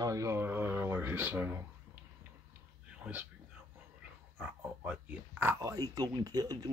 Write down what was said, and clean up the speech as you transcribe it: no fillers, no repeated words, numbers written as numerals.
They only speak that language.